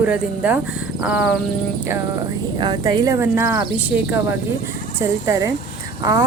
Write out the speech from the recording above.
ಪುರದಿಂದ ತೈಲವನ್ನು ಅಭಿಷೇಕವಾಗಿ ಚೆಲ್ತಾರೆ. ಆ.